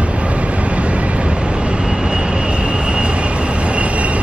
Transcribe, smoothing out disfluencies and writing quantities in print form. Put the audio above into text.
(no speech)